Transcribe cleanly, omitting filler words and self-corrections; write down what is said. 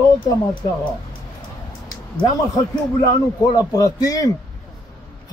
זאת המטרה. למה חשוב לנו כל הפרטים?